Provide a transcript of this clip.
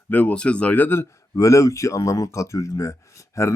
Lev vasıya zaidedir. Velev ki anlamını katıyor cümleye. Her